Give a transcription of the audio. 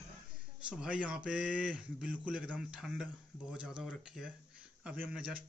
सो भाई यहाँ पे बिल्कुल एकदम ठंड बहुत ज़्यादा हो रखी है। अभी हमने जस्ट।